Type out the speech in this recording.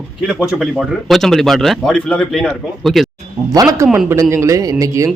கீழே Pochampalli border. Pochampalli border. பாடி ஃபுல்லாவே பிளைனா இருக்கும். ஓகே. வணக்கம் அன்பு நெஞ்சங்களே, இன்னைக்கு எங்க